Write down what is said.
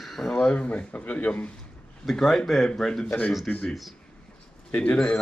Went all over me. I've got your... The great man Brendan Tees did this. He did it in